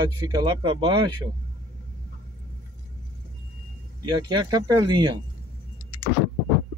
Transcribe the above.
Fica lá para baixo. E aqui é a capelinha.